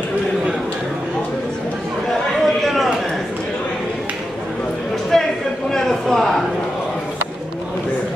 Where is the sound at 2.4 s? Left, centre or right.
Centre.